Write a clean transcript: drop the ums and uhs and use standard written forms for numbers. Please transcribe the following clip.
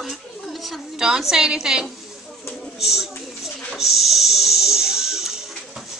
Don't say anything. Shh. Shh.